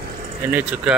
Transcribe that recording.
Ini juga.